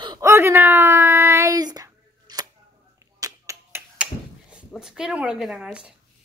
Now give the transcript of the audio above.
Organized! Let's get organized.